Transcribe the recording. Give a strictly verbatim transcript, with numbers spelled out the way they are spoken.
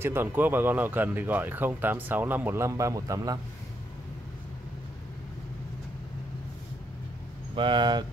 Trên toàn quốc, bà con nào cần thì gọi không tám sáu năm một năm ba một tám năm. Và.